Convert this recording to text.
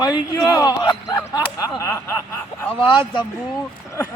આવી ગયો. આવા શંભુ.